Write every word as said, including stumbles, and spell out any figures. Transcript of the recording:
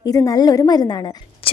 ഇത് നല്ലൊരു മരുന്നാണ്.